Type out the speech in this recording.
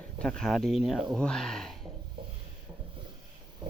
ถ้าขาดีเนี่ย โอ้ย